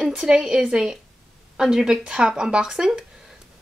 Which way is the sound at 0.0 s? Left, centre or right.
Centre.